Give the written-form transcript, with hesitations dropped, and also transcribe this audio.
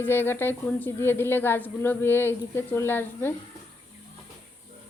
এই জায়গাটায় কুঞ্চি দিয়ে দিলে গাছগুলো বেয়ে এইদিকে চলে আসবে।